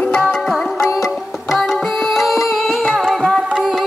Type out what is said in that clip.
কান্দি কান্দি।